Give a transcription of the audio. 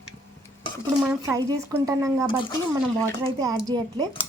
ఇప్పుడు మనం ఫ్రై చేసుకుంటున్నాం కాబట్టి మనం వాటర్ అయితే యాడ్ చేయట్లే.